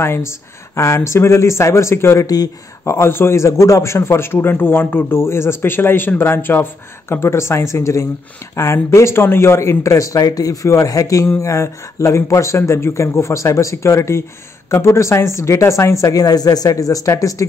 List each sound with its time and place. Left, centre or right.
0.0 s a man's voice: left
2.2 s speech: left
2.8 s a man's voice: left